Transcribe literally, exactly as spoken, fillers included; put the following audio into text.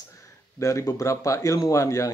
Dari beberapa ilmuwan yang